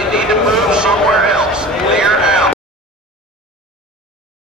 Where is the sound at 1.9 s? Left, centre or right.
Right.